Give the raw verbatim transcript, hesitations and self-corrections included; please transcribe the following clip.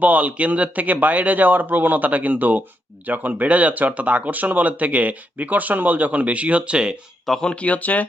বল কেন্দ্রের থেকে বাইরে যাওয়ার প্রবণতাটা কিন্তু যখন বেড়ে যাচ্ছে, অর্থাৎ আকর্ষণ বলের থেকে বিকর্ষণ বল যখন বেশি হচ্ছে, তখন কি হচ্ছে?